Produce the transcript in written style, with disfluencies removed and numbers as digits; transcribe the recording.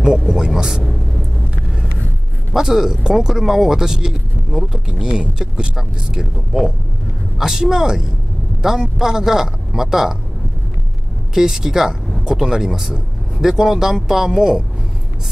も思います。まずこの車を私乗るときにチェックしたんですけれども、足回り、ダンパーがまた形式が異なります。で、このダンパーも